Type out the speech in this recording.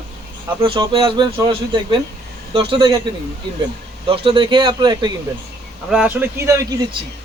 আপনারা শপে আসবেন, সরাসরি দেখবেন, 10টা দেখে একটা কিনবেন, 10টা দেখে আপনারা একটা কিনবেন। আমরা আসলে কী দামে কী দিচ্ছি।